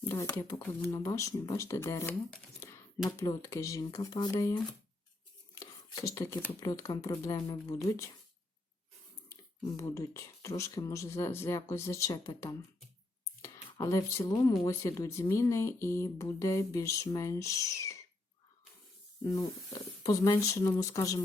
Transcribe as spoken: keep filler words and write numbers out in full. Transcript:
Давайте я покладу на башню, бачите, дерево. На пльотки жінка падає. Все ж таки по пльоткам проблеми будуть. Будуть. Трошки, може, за, за якось зачепи там. Але в цілому ось ідуть зміни, і буде більш-менш, ну, по зменшеному, скажімо,